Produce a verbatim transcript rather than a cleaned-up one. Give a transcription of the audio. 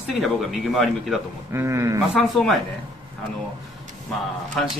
的には僕は右回り向きだと思っていて、まあ、さん走前ね、あの、まあ、阪神。